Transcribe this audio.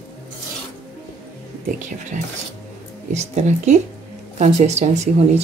देखिए फ्रेंड्स, इस तरह की कंसिस्टेंसी होनी।